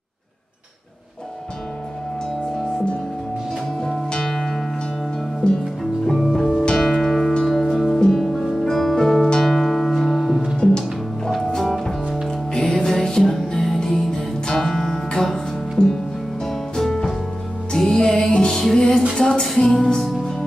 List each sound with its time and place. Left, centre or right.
3.8 s music: centre
10.5 s music: centre
16.4 s music: centre